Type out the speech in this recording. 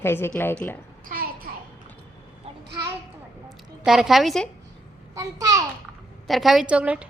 ખાય છે એકલા એકલા. થાય થાય પણ થાય તો. તારે ખાવી છે? પણ થાય. તારે ખાવી છે ચોકલેટ?